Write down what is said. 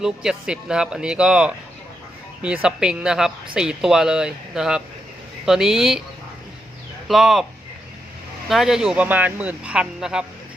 ลูก 70 นะครับ อันนี้ก็ มีสปริงนะครับ 4 ตัวเลยนะครับ ตัวนี้ รอบ น่าจะอยู่ประมาณหมื่นพันนะครับ